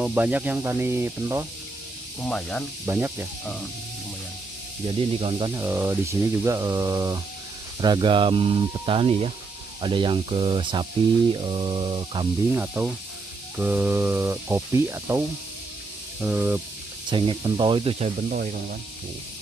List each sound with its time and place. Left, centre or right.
0.0 s speech: centre
2.2 s speech: centre
4.8 s speech: centre
17.1 s speech: centre